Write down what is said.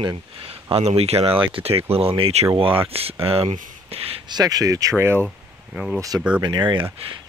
And on the weekend, I like to take little nature walks. It's actually a trail in a little suburban area.